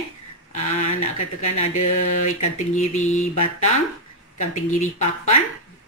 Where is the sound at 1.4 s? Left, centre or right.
Left.